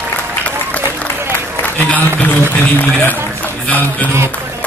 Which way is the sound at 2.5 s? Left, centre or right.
Left.